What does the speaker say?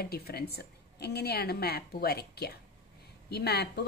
Difference. എങ്ങനെയാണ് മാപ്പ് വരയ്ക്കുക? ഈ മാപ്പ്.